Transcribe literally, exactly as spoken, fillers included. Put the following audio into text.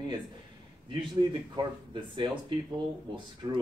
Is usually the corp, the salespeople will screw.